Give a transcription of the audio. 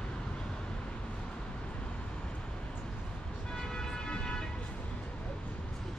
(no speech)